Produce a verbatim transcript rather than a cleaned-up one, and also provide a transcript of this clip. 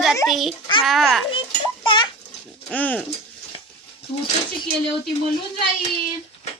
जाते हा. हम्म. तू तशी केली होती म्हणून जाईन.